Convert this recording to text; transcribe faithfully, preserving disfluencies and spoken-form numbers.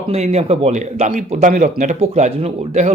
এই নিয়ে আমাকে বলে, দামি দামি রত্ন, একটা পোখরাজ দেখা।